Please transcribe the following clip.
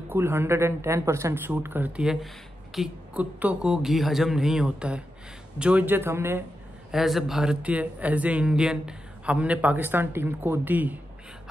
बिल्कुल 110% सूट करती है कि कुत्तों को घी हजम नहीं होता है। जो इज्जत हमने एज ए भारतीय, एज ए इंडियन हमने पाकिस्तान टीम को दी।